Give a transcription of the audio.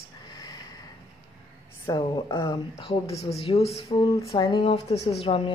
So hope this was useful. Signing off, this is Ramya.